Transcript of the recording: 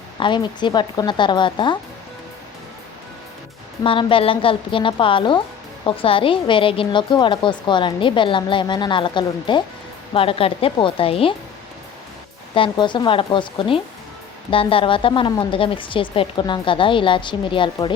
అవి మిక్సీ పట్టుకున్న తర్వాత మనం బెల్లం కలుపుకున్న పాలు ఒకసారి వేరే గిన్నెలోకి వడపోసుకోవాలండి. బెల్లంలో ఏమైనా నలకలు ఉంటే వడకడితే పోతాయి. దానికోసం వడపోసుకుని దాని తర్వాత మనం ముందుగా మిక్స్ చేసి పెట్టుకున్నాం కదా ఇలాచి మిరియాల పొడి.